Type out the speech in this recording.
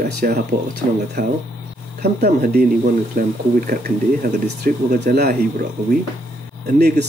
ASHA hapoh ka chnong ka thaw, khamtam hadien i wan ka khlam Covid-19 ha ka district wa ka jylla hi waroh kawi. Ynne ka